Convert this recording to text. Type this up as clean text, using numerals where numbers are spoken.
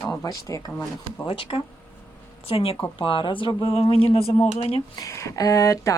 О, бачите, яка в мене футболочка. Це Нікопара зробила мені на замовлення. Так.